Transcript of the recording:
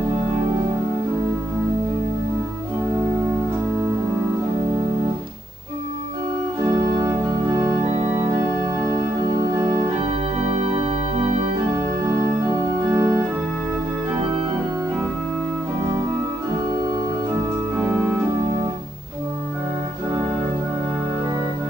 (no speech)